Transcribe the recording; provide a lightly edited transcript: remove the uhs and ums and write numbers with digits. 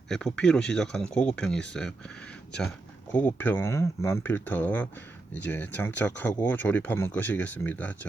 FP로 시작하는 고급형이 있어요. 자, 고급형 만필터 이제 장착하고 조립하면 끝이겠습니다. 자,